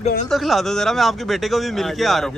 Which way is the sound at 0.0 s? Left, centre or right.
Centre.